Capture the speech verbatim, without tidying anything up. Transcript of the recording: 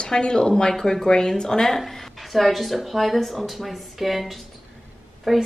Tiny little micro grains on it. So I just apply this onto my skin, just very